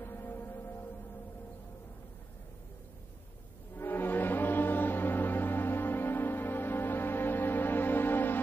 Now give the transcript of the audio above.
(no speech)